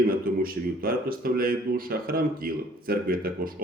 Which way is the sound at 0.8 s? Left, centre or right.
Right.